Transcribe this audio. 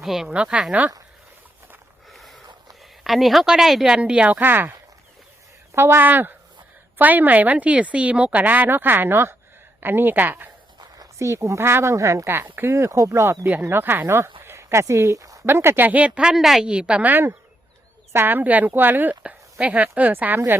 แห้งเนาะค่ะเนาะ อันนี้เขาก็ได้เดือนเดียวค่ะ เพราะว่าไฟใหม่วันที่4 มกราเนาะค่ะเนาะ อันนี้กะ4 กุมภาบังหันกะ คือครบรอบเดือนเนาะค่ะเนาะกะสิมันก็จะเฮ็ดพันธุ์ได้อีกประมาณ3 เดือนกว่าหรือไปหา3 เดือน